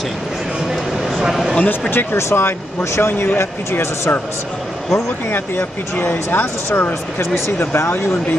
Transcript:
On this particular slide, we're showing you FPGA as a service. We're looking at the FPGAs as a service because we see the value in being